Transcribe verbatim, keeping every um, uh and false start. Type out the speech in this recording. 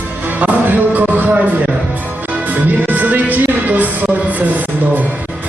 Ангел кохання, він злетів до сонця знов.